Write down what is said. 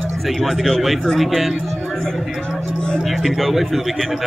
Say you wanted to go away for a weekend, you can go away for the weekend and